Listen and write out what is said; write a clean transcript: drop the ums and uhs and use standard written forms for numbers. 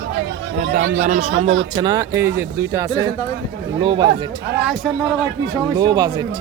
দাম জানানো সম্ভব হচ্ছে না। এই যে দুইটা আছে low budget, low budget.